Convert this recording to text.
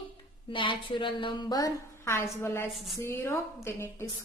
Natural number as well as 0, then it is.